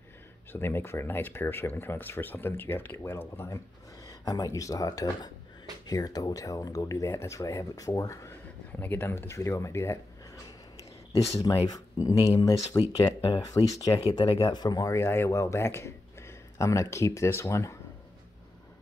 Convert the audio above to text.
So they make for a nice pair of swimming trunks for something that you have to get wet all the time. I might use the hot tub here at the hotel and go do that. That's what I have it for. When I get done with this video, I might do that. This is my nameless fleece jacket that I got from REI a while back. I'm going to keep this one.